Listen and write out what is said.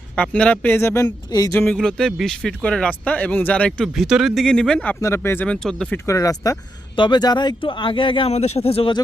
আপনারা পেয়ে যাবেন এই জমিগুলোতে 20 ফিট করে রাস্তা এবং যারা একটু ভিতরের দিকে নেবেন আপনারা পেয়ে যাবেন 14 ফিট করে রাস্তা। তবে যারা একটু আগে আগে আমাদের সাথে যোগাযোগ